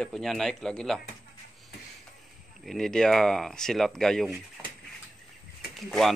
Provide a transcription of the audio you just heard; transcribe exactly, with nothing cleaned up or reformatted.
Dia punya naik lagi lah. Ini dia silat gayung. Kuan.